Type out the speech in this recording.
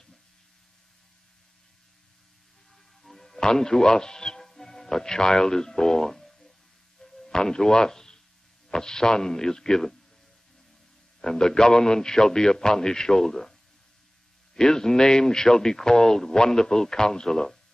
Unto us a child is born, unto us a son is given, and the government shall be upon his shoulder. His name shall be called Wonderful Counselor,